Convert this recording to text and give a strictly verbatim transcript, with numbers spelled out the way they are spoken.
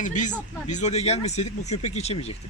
Biz biz oraya gelmeseydik bu köpek geçemeyecekti.